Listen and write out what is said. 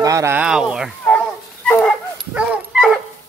About an hour.